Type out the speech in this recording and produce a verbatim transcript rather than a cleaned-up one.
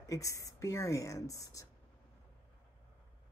Experienced.